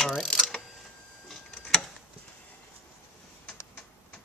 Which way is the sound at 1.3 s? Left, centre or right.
Centre.